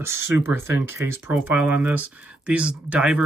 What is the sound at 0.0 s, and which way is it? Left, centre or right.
Speech, centre.